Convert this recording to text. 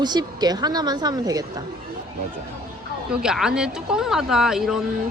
50개 하나만 사면 되겠다. 맞아. 여기 안에 뚜껑마다 이런.